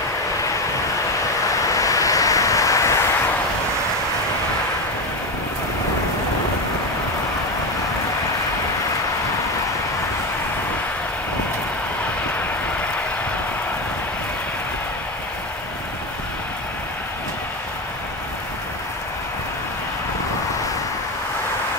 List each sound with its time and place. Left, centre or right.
1.5 s vehicle: left